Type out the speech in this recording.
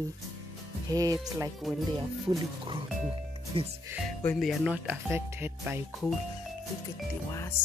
Herbs like when they are fully grown, when they are not affected by cold. Look at the wasp.